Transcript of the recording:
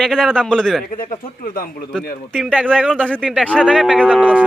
প্যাকেজের দাম বলে দিবেন। প্যাকেজে একটা ছোট্ট করে দাম বলে দেবো নেওয়ার মতো। তিনটা এক জায়গায় করুন, দর্শক তিনটা একসাথে দেখায় প্যাকেজ দামটা দর্শক।